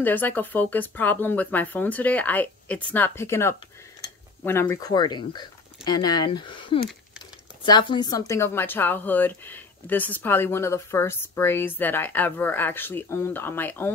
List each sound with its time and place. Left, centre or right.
0.0 s a woman's voice: centre